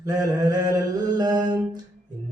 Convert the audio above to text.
ல ல ல ல.